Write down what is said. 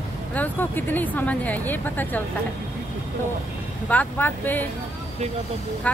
मतलब उसको कितनी समझ है ये पता चलता है। तो बात बात पे।